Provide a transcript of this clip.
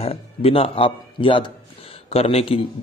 है, बिना आप याद करने की।